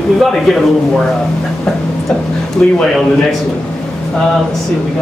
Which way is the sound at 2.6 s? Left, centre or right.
Centre.